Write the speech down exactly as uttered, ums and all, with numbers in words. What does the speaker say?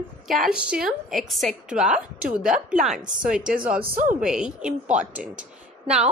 calcium, et cetera to the plants. So it is also very important. Now